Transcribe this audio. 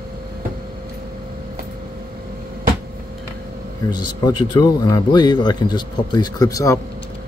Here's a spudger tool, and I believe I can just pop these clips up.